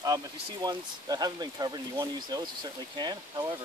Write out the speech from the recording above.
If you see ones that haven't been covered and you want to use those, you certainly can. However,